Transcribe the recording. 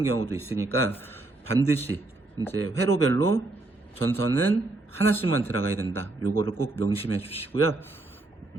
경우도 있으니까 반드시 이제 회로별로 전선은 하나씩만 들어가야 된다. 요거를 꼭 명심해 주시고요.